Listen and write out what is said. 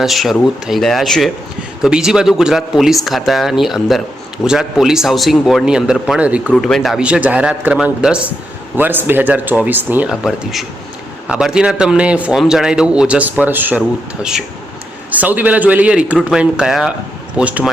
શરૂ થઈ ગયા છે. તો બીજી બાજુ ગુજરાત પોલીસ ખાતાની અંદર, ગુજરાત પોલીસ હાઉસિંગ બોર્ડની અંદર પણ રિક્રુટમેન્ટ આવી છે. જાહેરાત ક્રમાંક 10, વર્ષ 2024ની આ ભરતી છે. આ ભરતીના તમને ફોર્મ જણાવી દઉં, ઓજસ પર શરૂ થશે. સૌથી પહેલાં જોઈ લઈએ રિક્રુટમેન્ટ કયા પોસ્ટ.